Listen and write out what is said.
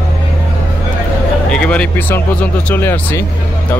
একেবারে পিছন পর্যন্ত চলে আসছি। তবে